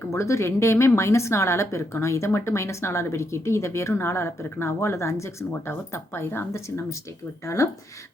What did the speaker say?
பொழுது ரெண்டையுமே -4ஆல் பெருக்கணும். இதை மட்டும் -4ஆல் பெருக்கிட்டு இதை வெறும் 4ஆல் பெருக்கினாவோ அல்லது 5 எக்ஸ்னு ஓட்டாவோ தப்பாயிரும். அந்த சின்ன மிஸ்டேக் விட்டாலும்.